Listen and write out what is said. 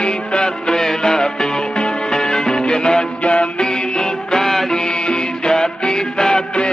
Θα τρελαθώ. Και να για μη μου κάνεις, γιατί θα τρελαθώ.